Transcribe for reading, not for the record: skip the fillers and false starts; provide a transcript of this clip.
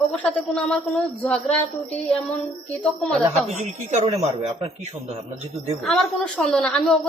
ওর সাথে কোনো আমার কোনো ঝগড়া টুটি এমন কি তকমা তাহলে হাফিজুল কি কারণে মারবে? আপনার কি সন্দেহ? আপনার যেহেতু দেব। আমার কোনো সন্দেহ না, আমি।